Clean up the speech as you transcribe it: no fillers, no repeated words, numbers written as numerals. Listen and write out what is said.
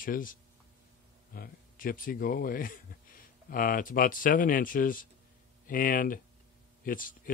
Gypsy, go away. It's about 7 inches, and it's